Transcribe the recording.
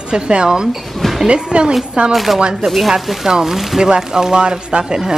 To film. And this is only some of the ones that we have to film. We left a lot of stuff at home.